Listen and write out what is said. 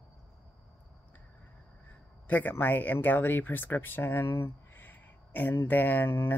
Pick up my Emgality prescription, and then